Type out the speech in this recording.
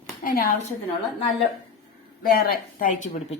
അതിനാവശ്യത്തിനുള്ള നല്ല വേറെ തയ്ച്ച് പിടിപ്പിച്ചു.